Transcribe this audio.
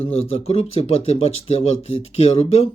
За корупцію, потім, бачите, от такі я робив.